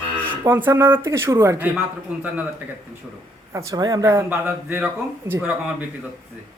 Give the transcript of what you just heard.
55,000 থেকে শুরু আর কি। হ্যাঁ, মাত্র 55,000 টাকার থেকে শুরু। আচ্ছা ভাই, আমরা এখন বাজার যেরকম ওরকম আমার বিক্রি করতেছি।